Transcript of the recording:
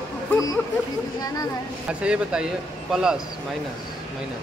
अच्छा ये बताइए, plus minus minus.